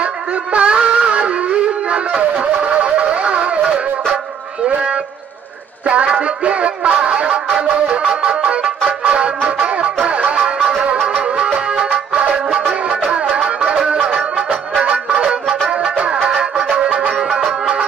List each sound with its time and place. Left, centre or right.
0.0 s music: right
4.6 s a sound: right
5.9 s music: right
8.0 s music: right
11.2 s music: right